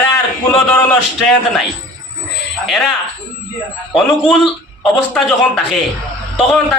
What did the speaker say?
Error কোনো ধরনের strength নাই। এরা অনুকূল অবস্থা যখন থাকে তখন।